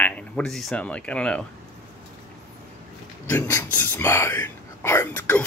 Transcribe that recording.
What does he sound like? I don't know. Vengeance is mine. I'm the ghost.